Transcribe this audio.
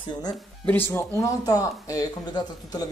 Benissimo, una volta completata tutta la